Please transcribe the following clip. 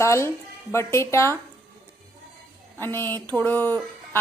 તલ, બટેટા અને થોડો.